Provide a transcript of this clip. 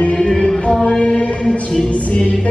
去前事。